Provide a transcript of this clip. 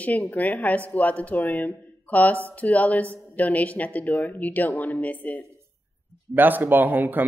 Grant High School Auditorium. Cost $2 donation at the door. You don't want to miss it. Basketball homecoming.